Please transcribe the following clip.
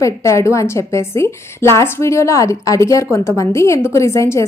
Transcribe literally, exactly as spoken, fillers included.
పెట్టాడు అని చెప్పేసి. లాస్ట్ వీడియోలో అడి- అడిగారు కొంతమంది, ఎందుకు రిజైన్.